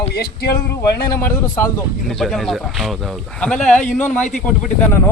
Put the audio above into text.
ಎಷ್ಟು ಹೇಳಿದ್ರು, ವರ್ಣನೆ ಮಾಡಿದ್ರು ಸಾಲದು ಇದ್ರ ಬಗ್ಗೆ ಮಾತ್ರ. ಹೌದೌದು. ಆಮೇಲೆ ಇನ್ನೊಂದು ಮಾಹಿತಿ ಕೊಟ್ಬಿಟ್ಟಿದ್ದೆ ನಾನು.